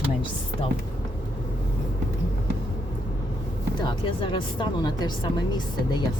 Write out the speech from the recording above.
Менш став. Так, я зараз стану на те ж саме місце, де я.